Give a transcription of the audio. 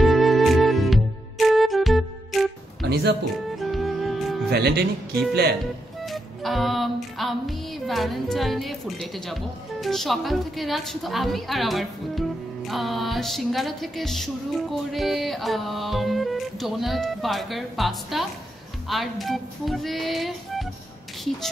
আনিজা আপু, ভ্যালেন্টাইনে কি প্ল্যান? আমি ভ্যালেন্টাইনে ফুড ডেটে যাব। সকাল থেকে রাত শুধু আমি আর আমার ফুড। সিঙ্গারা থেকে শুরু করে donut, burger, pasta, আর দুপুরে।